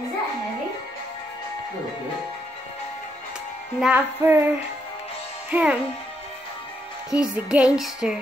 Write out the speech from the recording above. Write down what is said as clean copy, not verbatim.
Is that heavy? A little bit. Not for him. He's the gangster.